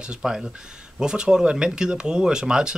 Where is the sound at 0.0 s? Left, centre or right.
Centre.